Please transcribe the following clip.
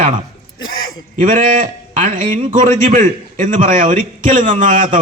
ഇവരെ ഇൻകൊറിജിബിൾ എന്ന് പറയാം, ഒരിക്കലും നന്നാകാത്തവർ.